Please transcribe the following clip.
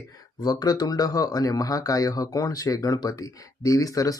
વક્રતુંડ અને મહાકાય કોણ છે? ગણપતિ. દેવી સરસ્વતી.